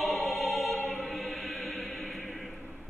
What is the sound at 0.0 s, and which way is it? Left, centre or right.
Music, centre.